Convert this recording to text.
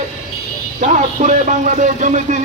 চাঁদপুরে বাংলাদেশ জমিয়তে।